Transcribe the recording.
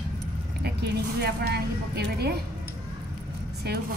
ଏଇଟା କିଣିକି ବି ଆପଣ ଆଣିକି ପକାଇ ପାରିବେ। ସେଉ।